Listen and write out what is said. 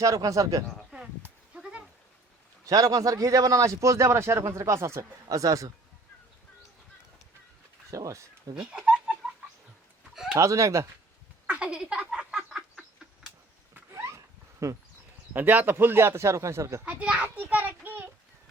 शाहरुख खान सारखं, शाहरुख खान सारखं हे द्या बरं, अशी पोच द्या बरं शाहरुख खान सारखं. असं असं असं असं. शाबास. ओके. अजून एकदा. आणि द्या आता फुल द्या आता शाहरुख खान सारखं. हाती करा की.